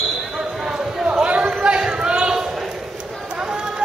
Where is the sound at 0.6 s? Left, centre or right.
Centre.